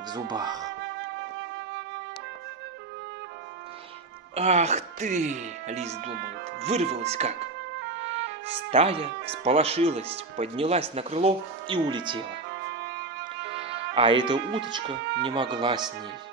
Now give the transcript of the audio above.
В зубах. «Ах ты!» — лис думает, вырвалась как. Стая всполошилась, поднялась на крыло и улетела. А эта уточка не могла с ней.